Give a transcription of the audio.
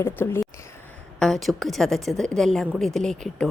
വെളുത്തുള്ളി, ചുക്ക് ചതച്ചത് ഇതെല്ലാം കൂടി ഇതിലേക്ക് ഇട്ടു.